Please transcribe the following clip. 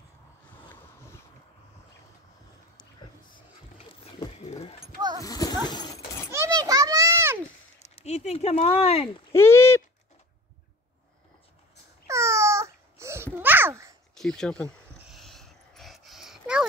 Get through here. Ethan, come on! Ethan, come on! Heep. Oh, no! Keep jumping. No.